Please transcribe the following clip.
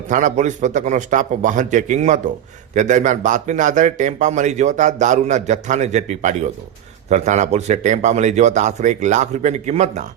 થાણા police મથકનો staff વાહન ચેકિંગમાં હતો. તે દરમિયાન બાતમીના આધારે ટેમ્પામાં લઈ જવાતા દારૂના જથ્થાને ઝડપી પાડ્યો હતો. સરથાણા પોલીસે ટેમ્પામાં લઈ જવાતા આશરે 1 લાખ રૂપિયાની કિંમતના.